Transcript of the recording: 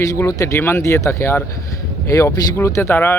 অফিসগুলোতে demand দিয়ে থাকে। আর এই অফিসগুলোতে তারা